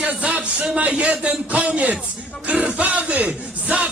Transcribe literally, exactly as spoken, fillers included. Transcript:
Zawsze ma jeden koniec. Krwawy. Zawsze.